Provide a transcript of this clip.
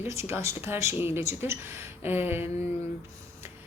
Çünkü açlık her şeyin ilacıdır.